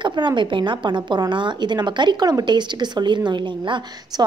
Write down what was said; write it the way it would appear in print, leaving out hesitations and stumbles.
அதுக்கப்புறம் நம்ம இப்போ என்ன பண்ண போகிறோன்னா, இது நம்ம கறி குழம்பு டேஸ்ட்டுக்கு சொல்லியிருந்தோம் இல்லைங்களா? ஸோ